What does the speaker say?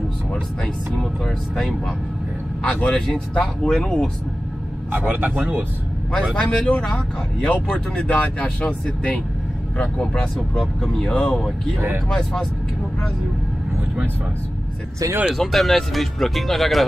Uma hora você tá em cima, outra hora você tá embaixo. Agora a gente tá roendo o osso. Agora tá roendo o osso. Mas vai melhorar, cara. E a oportunidade, a chance que você tem pra comprar seu próprio caminhão aqui é muito mais fácil do que no Brasil. Muito mais fácil. Senhores, vamos terminar esse vídeo por aqui que nós já gravamos.